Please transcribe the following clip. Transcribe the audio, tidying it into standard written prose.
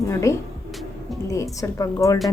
ನೋಡಿ, ಇಲ್ಲಿ ಸ್ವಲ್ಪ ಗೋಲ್ಡನ್.